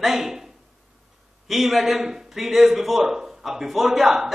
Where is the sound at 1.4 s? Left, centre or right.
Centre.